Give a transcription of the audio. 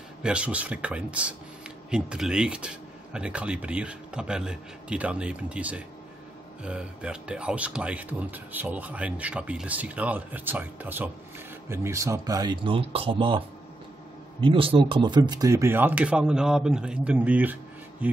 versus Frequenz hinterlegt, eine Kalibriertabelle, die dann eben diese Werte ausgleicht und solch ein stabiles Signal erzeugt. Also wenn wir so bei minus 0,5 dB angefangen haben, enden wir hier.